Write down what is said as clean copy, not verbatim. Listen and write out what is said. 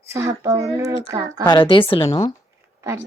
సహపౌరులు కాక పరదేశులను.